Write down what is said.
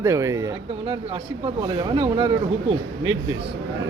হয়ে যায়। একদম ওনার আশীর্বাদ বলা যাবে না, ওনার হুকুম, নির্দেশ।